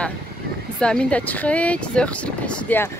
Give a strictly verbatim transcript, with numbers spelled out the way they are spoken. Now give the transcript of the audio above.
Замин да чихе чизои хушрӯ кашидия.